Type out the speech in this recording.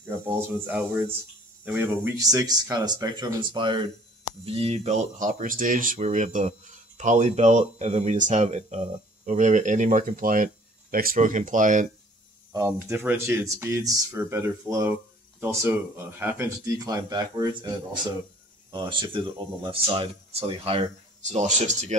Grab balls when it's outwards. Then we have a week 6 kind of Spectrum inspired V belt hopper stage where we have the poly belt, and then we just have over there AndyMark compliant, VEXpro compliant, differentiated speeds for better flow. It's also a half-inch decline backwards, and it also shifted on the left side slightly higher, so it all shifts together.